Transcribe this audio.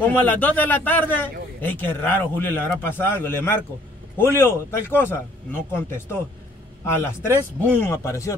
Como a las 2 de la tarde, ey, qué raro, Julio, le habrá pasado algo, le marco. Julio, tal cosa. No contestó. A las 3, boom, apareció.